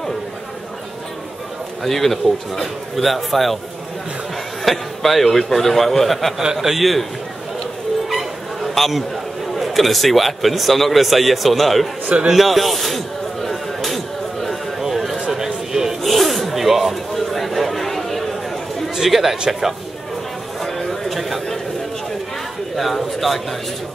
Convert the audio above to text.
Are you going to pull tonight? Without fail. Fail is probably the right word. Are you? I'm going to see what happens. I'm not going to say yes or no. So then No. Oh, not so next to you. You are. Did you get that checkup? Check-up. Yeah, I was diagnosed.